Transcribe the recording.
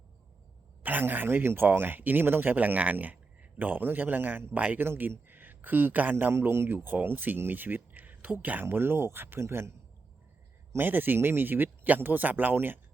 พลังงานไม่เพียงพอไงอีนี่มันต้องใช้พลังงานไง ดอกมันต้องใช้พลังงาน ใบก็ต้องกิน คือการดำรงอยู่ของสิ่งมีชีวิตทุกอย่างบนโลกครับเพื่อนๆ แม้แต่สิ่งไม่มีชีวิตอย่างโทรศัพท์เราเนี่ย